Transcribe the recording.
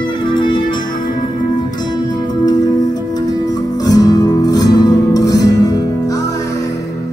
(no speech)